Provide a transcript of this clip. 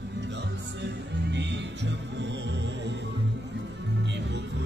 Da li se viđamo i.